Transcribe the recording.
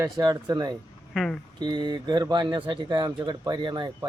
अशी अडचण आहे की घर बांधण्यासाठी काय आमच्याकडे पर्याय नाही.